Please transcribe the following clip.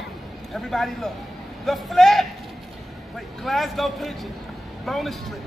Everybody look. The flip. Wait, Glasgow Pigeon. Bonus trick.